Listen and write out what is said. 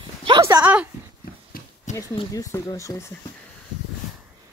Schau da! Jetzt muss ich sogar schießen.